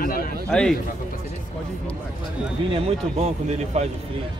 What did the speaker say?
Aí, o Vini é muito bom quando ele faz o free.